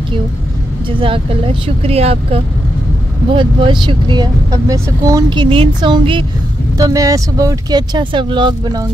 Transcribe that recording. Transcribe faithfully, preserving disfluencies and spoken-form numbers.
You, जज़ाकल्लाह, शुक्रिया आपका, बहुत बहुत शुक्रिया। अब मैं सुकून की नींद सोऊंगी तो मैं सुबह उठ के अच्छा सा व्लॉग बनाऊंगी।